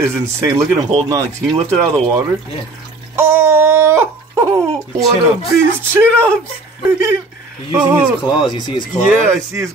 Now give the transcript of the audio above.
Is insane. Look at him holding on. Can you lift it out of the water? Yeah. Oh! What a beast! Chin-ups! He's using his claws. You see his claws? Yeah, I see his